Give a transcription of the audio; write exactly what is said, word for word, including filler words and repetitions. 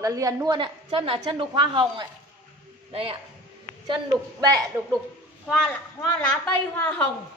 Là liền luôn ạ. Chân là chân đục hoa hồng ạ. Đây ạ. Chân đục bệ, đục đục hoa hoa lá tây hoa hồng.